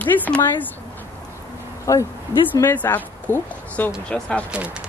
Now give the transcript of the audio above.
This maize are cooked, so we just have to